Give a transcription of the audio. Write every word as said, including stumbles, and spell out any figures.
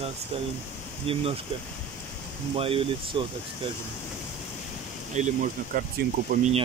Оставим немножко мое лицо, так скажем. Или можно картинку поменять.